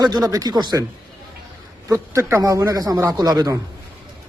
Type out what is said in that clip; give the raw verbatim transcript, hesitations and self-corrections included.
জন্য আপনি কি করছেন? প্রত্যেকটা মা বোনের কাছে আমার আকুল আবেদন।